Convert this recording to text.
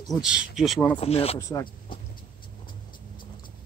Let's just run it from there for a sec.